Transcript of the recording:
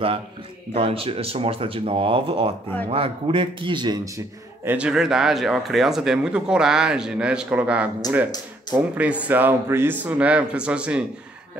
Tá? Então, deixa eu mostrar de novo. Ó, tem uma agulha aqui, gente. É de verdade, a criança tem muita coragem, né, de colocar a agulha com pressão. Por isso, né, o pessoal assim,